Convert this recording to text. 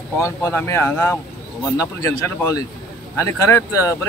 पावन पावन आमी हांगा वर्णापूर जंक्शनार पावली आनी खरेंच बरें.